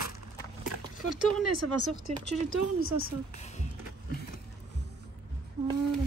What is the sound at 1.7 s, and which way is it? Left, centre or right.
Speech, left.